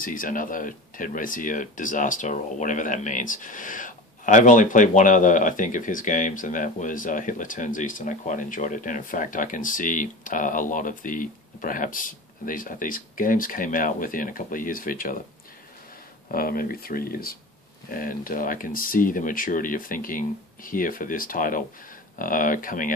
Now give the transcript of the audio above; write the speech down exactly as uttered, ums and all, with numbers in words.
Sees another Ted Raicer disaster or whatever that means. I've only played one other, I think, of his games, and that was uh, Hitler Turns East, and I quite enjoyed it. And in fact, I can see uh, a lot of the, perhaps, these, uh, these games came out within a couple of years of each other, uh, maybe three years. And uh, I can see the maturity of thinking here for this title uh, coming